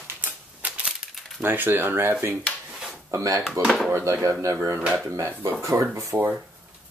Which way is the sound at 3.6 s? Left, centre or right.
Right.